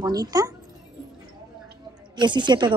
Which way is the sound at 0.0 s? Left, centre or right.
Centre.